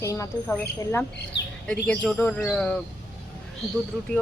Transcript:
এই মাত্রই সবে ফেললাম। এদিকে জোডোর দুধ রুটিও।